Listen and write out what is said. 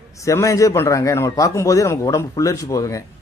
செம்ம என்ஜாய் பண்ணுறாங்க. நம்ம பார்க்கும்போதே நமக்கு உடம்பு புல்லரிச்சு போகுதுங்க.